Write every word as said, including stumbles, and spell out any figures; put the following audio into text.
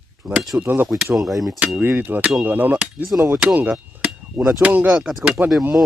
Tunaanza kuichonga hii miti miwili, tunachonga na una, jinsi unavyochonga unachonga katika upande mmoja.